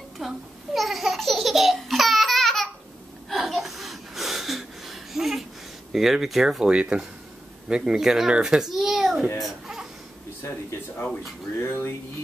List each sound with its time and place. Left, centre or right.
0.2 s laughter: centre
3.3 s gasp: centre
5.9 s a child's voice: centre
9.4 s baby cry: centre
11.6 s a sound: left